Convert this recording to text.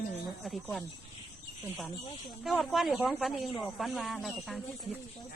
นี่มื้ออาทิตย์ก่อน เพิ่นฝัน แต่ว่าก่อนเจ้าของฝันเองดอก ฝันว่าราชการที่ 10